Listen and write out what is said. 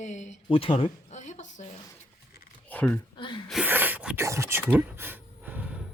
어떻게 알아요? 아, 해봤어요. 헐. 어떻게 알았지 그걸?